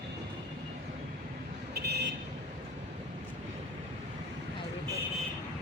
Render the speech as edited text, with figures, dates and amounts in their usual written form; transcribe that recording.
Highway પર.